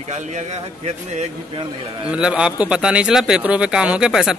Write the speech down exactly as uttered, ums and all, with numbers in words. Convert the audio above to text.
निकाल लिया गया है, खेत में एक भी पेड़ नहीं लगाया। मतलब आपको पता नहीं चला, पेपरों पे काम हो गया, पैसा।